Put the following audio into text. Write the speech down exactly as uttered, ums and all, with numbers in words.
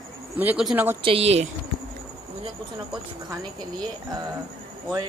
मुझे कुछ ना कुछ चाहिए, मुझे कुछ ना कुछ खाने के लिए। और।